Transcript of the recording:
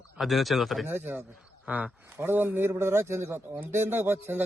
15 change ಆತ್ರಿ. 15 change ಆಗ್ತದೆ. ಹೊಡೆದು ಒಂದು ನೀರು ಬಿಡಿದ್ರೆ ಚೇಂಜ್, ಒಂದೇಂದಾಗ ಚೇಂಜ್.